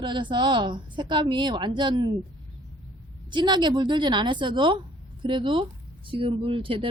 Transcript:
떨어져서 색감이 완전 진하게 물들진 않았어도 그래도 지금 물 제대로.